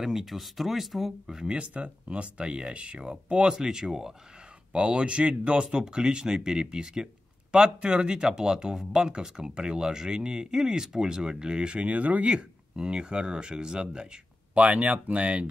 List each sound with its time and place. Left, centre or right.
0.0 s speech: centre
1.5 s speech: right; by 4.1 s centre
4.7 s speech: right
5.8 s speech: right
11.9 s speech: right
14.5 s speech: right